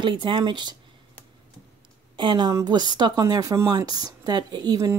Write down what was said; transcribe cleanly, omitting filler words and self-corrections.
Damaged and was stuck on there for months, that even